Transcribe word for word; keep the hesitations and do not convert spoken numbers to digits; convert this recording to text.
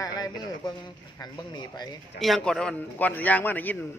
ลายมือเบิ่งหันเบิ่งหนีไป อีหยังก่อนก่อนสิย่างมาได้ยิน